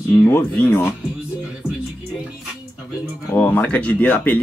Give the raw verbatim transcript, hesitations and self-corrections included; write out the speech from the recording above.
Novinho, ó. Ó, marca de dedo, a película.